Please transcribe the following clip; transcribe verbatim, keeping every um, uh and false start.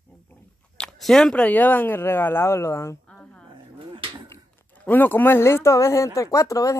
Siempre llevan el regalado, lo dan. Ajá. Uno como es listo, a veces entre cuatro veces.